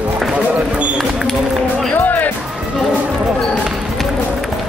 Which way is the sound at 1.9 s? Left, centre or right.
Left.